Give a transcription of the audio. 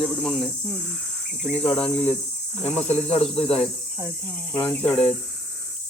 विद्यापीठ म्हणून आहे, तिथून ही झाडं आणलेली आहेत. काही मसाल्याची झाडं सुद्धा इथं आहेत, आहेत, हा. फळांची झाडं आहेत.